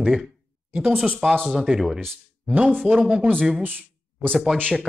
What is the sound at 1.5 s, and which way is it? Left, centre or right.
Speech, centre.